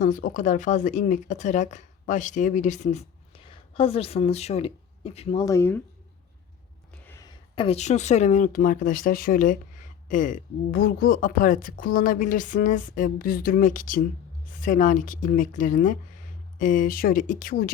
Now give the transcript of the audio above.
O kadar fazla ilmek atarak başlayabilirsiniz. Hazırsanız şöyle ipimi alayım. Evet, şunu söylemeyi unuttum arkadaşlar. Şöyle burgu aparatı kullanabilirsiniz. Büzdürmek için Selanik ilmeklerini. Şöyle iki ucu